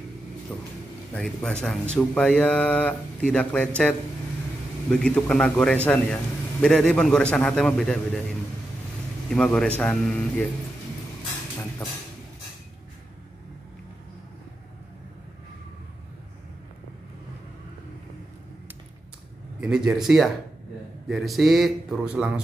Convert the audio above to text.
Tuh, lagi dipasang supaya tidak lecet begitu kena goresan ya. Beda deh ban goresan HT mah beda-beda ini. Ini mah goresan ya. Mantap. Ini jersey ya. Jersey terus langsung.